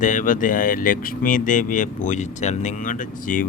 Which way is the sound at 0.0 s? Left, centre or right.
Left.